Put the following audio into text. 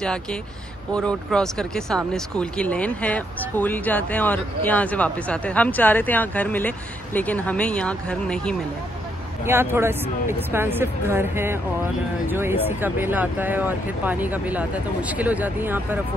जाके वो road cross करके सामने स्कूल की लेन है, स्कूल जाते हैं और यहाँ से वापस आते हैं। हम चाह रहे थे यहाँ घर मिले, लेकिन हमें यहाँ घर नहीं मिले। यहाँ थोड़ा एक्सपेंसिव घर है और जो एसी का बिल आता है और फिर पानी का बिल आता है तो मुश्किल हो जाती है यहाँ पर।